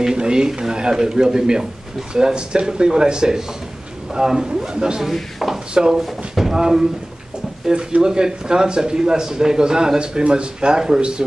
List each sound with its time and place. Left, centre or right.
0.0 s a man's voice: centre
5.0 s speech: centre
8.0 s a man's voice: centre